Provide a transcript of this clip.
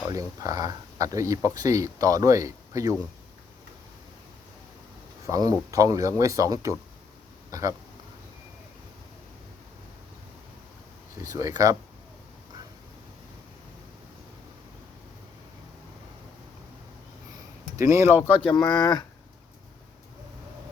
เลียงผาอัดด้วยอีพ็อกซี่ต่อด้วยพยุง ฝังหมุดทองเหลืองไว้2จุด นะครับ สวยๆครับ ทีนี้เราก็จะมา